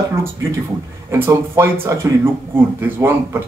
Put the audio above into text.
Looks beautiful, and some fights actually look good. There's one particular